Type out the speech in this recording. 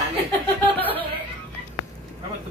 How about the